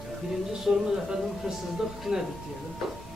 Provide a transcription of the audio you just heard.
Birinci sorumuz efendim, hırsızlık nedir diyelim.